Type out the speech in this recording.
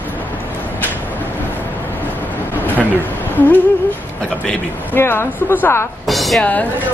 Tender. Like a baby. Yeah, super soft. Yeah.